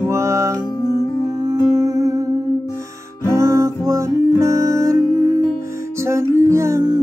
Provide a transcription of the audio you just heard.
หวัง หากวันนั้น ฉันยัง